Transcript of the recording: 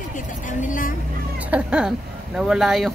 Kita tayo nila. Nawala yung